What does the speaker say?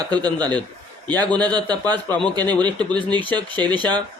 दाखल करण्यात आले होते. या गुन्ह्याचा तपास प्रामुख्याने वरिष्ठ पोलीस निरीक्षक शैलेशा.